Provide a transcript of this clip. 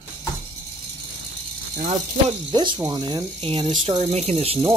And I plugged this one in, and it started making this noise.